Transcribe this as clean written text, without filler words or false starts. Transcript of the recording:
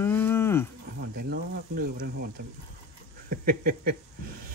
ฮ้อนแต่นอก เนื้อบ่ทันฮ้อนซ้ำ